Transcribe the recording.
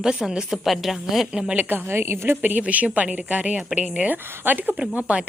சந்தோஷப்படுறாங்க, நம்மளுக்காக இவ்வளோ பெரிய விஷயம் பண்ணியிருக்காரே அப்படின்னு. அதுக்கப்புறமா பார்த்தா.